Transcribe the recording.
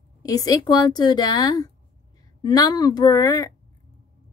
Is equal to the number.